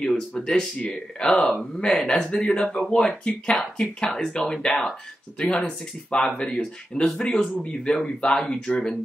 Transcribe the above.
For this year. Oh man, that's video number one. Keep count is going down. So 365 videos, and those videos will be very value driven.